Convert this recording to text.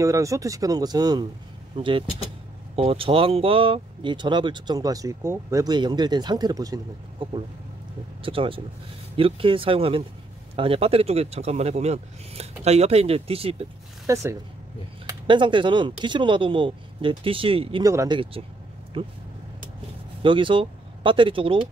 여기랑 쇼트 시켜 놓은 것은 이제 저항과 이 전압을 측정도 할 수 있고 외부에 연결된 상태를 볼 수 있는 거예요. 거꾸로 측정할 수 있는. 이렇게 사용하면, 아니야, 배터리 쪽에 잠깐만 해보면, 자, 이 옆에 이제 DC 뺐어요. 이거. 뺀 상태에서는 DC로 놔도 뭐 이제 DC 입력은 안 되겠지. 응? 여기서 배터리 쪽으로.